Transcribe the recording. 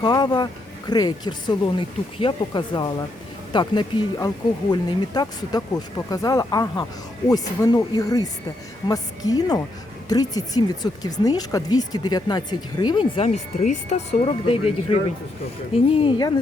Кава, крекер, солоний тук я показала. Так, напій алкогольний мітаксу також показала. Ага, ось вино ігристе Маскіно, 37% знижка, 219 гривень замість 349 гривень. І ні, я не